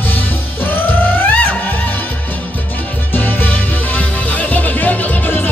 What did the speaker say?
A ver, compa Gilberto, ¿cómo se